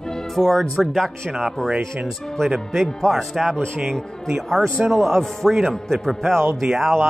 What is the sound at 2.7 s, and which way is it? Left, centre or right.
Speech, centre.